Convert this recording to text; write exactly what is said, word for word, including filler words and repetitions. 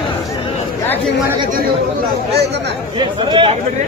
ಯಾಕೆ ಹಿಂಗ್ ಮಾಡಕತ್ತೀರಿ?